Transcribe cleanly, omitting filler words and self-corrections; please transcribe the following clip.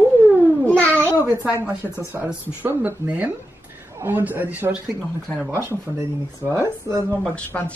Nein. So, wir zeigen euch jetzt, was wir alles zum Schwimmen mitnehmen. Und die Charlotte kriegt noch eine kleine Überraschung, von der die nichts weiß. Da sind wir mal gespannt.